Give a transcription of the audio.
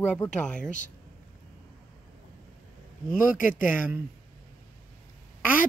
Rubber tires. Look at them.